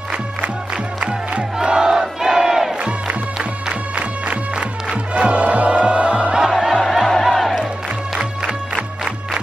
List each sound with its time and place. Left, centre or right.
1.6 s crowd: right
5.2 s music: right
6.3 s music: centre
7.1 s music: centre
8.2 s music: right